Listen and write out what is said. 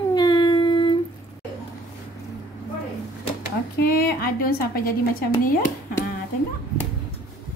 Okey, adun sampai jadi macam ni ya. Ha, tengok.